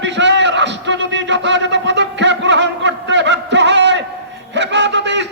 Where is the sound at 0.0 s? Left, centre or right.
Right.